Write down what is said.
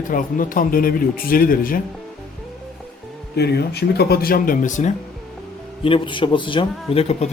Etrafında tam dönebiliyor. 350 derece dönüyor. Şimdi kapatacağım dönmesini. Yine bu tuşa basacağım ve de kapatacağım.